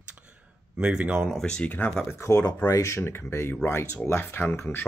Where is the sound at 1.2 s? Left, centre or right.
Centre.